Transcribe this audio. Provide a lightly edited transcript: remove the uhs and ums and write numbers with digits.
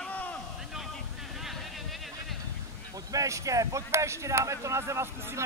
Pojďme ještě, dáme to na zem a zkusíme.